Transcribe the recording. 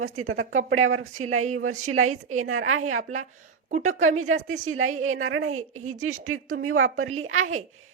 व्यवस्थित आता कपड्यावर शिलाईवर शिलाईच येणार आहे, आपला कुठं कमी जास्त शिलाई येणार नाही. ही जी ट्रिक तुम्ही वापरली आहे.